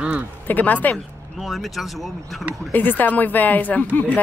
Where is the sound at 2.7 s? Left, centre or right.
Left.